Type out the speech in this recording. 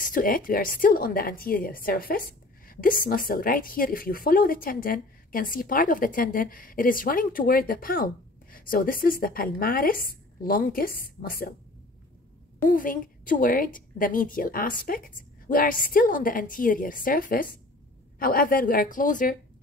To it, we are still on the anterior surface. This muscle right here, if you follow the tendon, you can see part of the tendon, it is running toward the palm. So this is the palmaris longus muscle. Moving toward the medial aspect, we are still on the anterior surface. However, we are closer